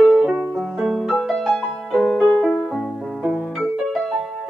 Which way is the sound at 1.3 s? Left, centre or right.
Centre.